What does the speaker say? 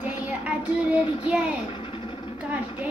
Dang it, I did it again. Gosh dang.